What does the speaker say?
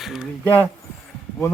Йде.